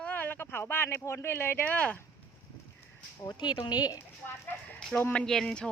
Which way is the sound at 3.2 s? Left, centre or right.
Left.